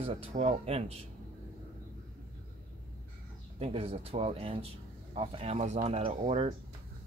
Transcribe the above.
This is a 12 inch. I think this is a 12 inch off of Amazon that I ordered.